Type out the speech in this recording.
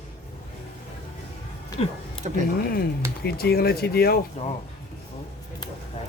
จะเป็น PG กันเลยทีเดียว จอ